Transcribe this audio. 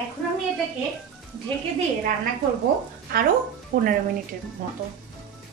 এখন আমি এটাকে ঢেকে দিয়ে রান্না করব আরও 15 মিনিটের মতো।